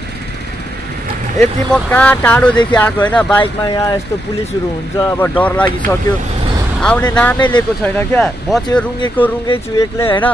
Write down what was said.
यति म कहाँ टाढोदेखि आएको होइन, बाइकमा यहाँ यस्तो पुलिसहरू हुन्छ, अब डर लागिसक्यो, आउने नामै लिएको छैन क्या। म चाहिँ रुङ्गेको रुङ्गै छु एक्लै होइन।